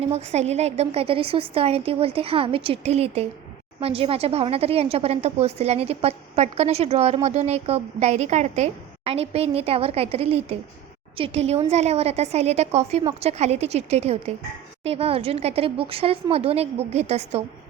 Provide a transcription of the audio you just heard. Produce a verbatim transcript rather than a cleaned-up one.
आणि मग सायलीला एकदम काहीतरी सुचतं आणि ती बोलते, हां, मी चिठ्ठी लिहिते, म्हणजे माझ्या भावना तरी यांच्यापर्यंत पोहोचतील. आणि ती पट पटकन अशी ड्रॉवरमधून एक डायरी काढते आणि पेननी त्यावर काहीतरी लिहिते. चिठ्ठी लिहून झाल्यावर आता सायली त्या कॉफी मगच्या खाली ती चिठ्ठी ठेवते. तेव्हा अर्जुन काहीतरी बुकशेल्फमधून एक बुक घेत असतो.